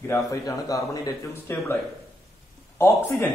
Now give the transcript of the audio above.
Graphite ആണ് കാർബണിൽ ഏറ്റവും stable ആയിട്ട്. ഓക്സിജൻ.